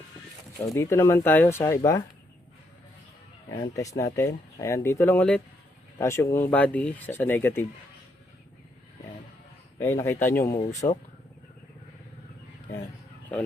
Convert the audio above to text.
So dito naman tayo sa iba. Ayan, test natin. Ayan, dito lang ulit. Tapos yung body sa negative. Ayan. Okay, nakita nyo umuusok. Ayan. So